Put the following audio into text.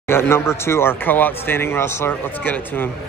Got number 2, our co-outstanding wrestler. Let's get it to him.